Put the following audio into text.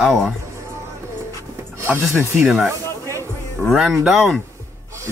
Hour. I've just been feeling like ran down.